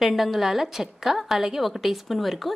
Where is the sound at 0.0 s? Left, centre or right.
Centre.